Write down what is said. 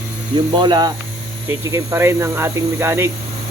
Yung bola, chichikin pa rin ng ating mechanic.